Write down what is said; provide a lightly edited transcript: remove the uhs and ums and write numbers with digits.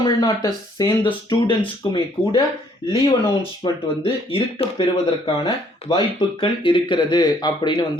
தமிழ்நாட்டை சேர்ந்த ஸ்டூடெண்ட்ஸ்க்குமே கூட லீவ் அனௌன்ஸ்மெண்ட் வந்து இருக்க பெறுவதற்கான வாய்ப்புகள் இருக்கிறது அப்படின்னு வந்து.